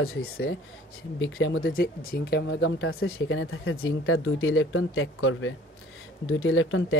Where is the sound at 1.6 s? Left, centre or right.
Left.